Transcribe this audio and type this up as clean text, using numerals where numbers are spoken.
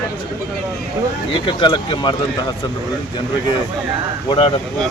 ಏಕಕಾಲಕ್ಕೆ ಮಾಡಿದಂತಹ ಸಂದರ್ಭದಲ್ಲಿ ಜನರಿಗೆ ಓಡಾಡೋಕ್ಕೂ.